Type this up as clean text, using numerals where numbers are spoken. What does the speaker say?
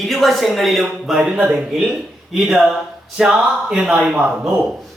ഇരുവശങ്ങളിലും വരുന്നതെങ്കിൽ ഇത് ച എന്നായി മാറുന്നു.